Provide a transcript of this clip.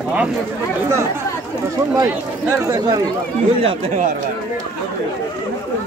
भूल जाते हैं बार बार।